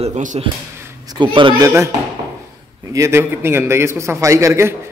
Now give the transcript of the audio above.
देता हूँ इसको ऊपर रख देते हैं। ये देखो कितनी गंदगी है, इसको सफाई करके।